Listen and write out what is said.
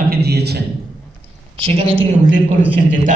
দিয়েছেন, সেখানে তিনি উল্লেখ করেছেন যে।